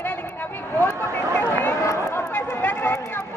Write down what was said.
लेकिन अभी गोल को देखते हुए आपको ऐसा लग रहा है कि आपको।